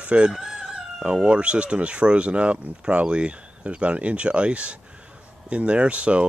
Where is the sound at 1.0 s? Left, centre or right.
Right.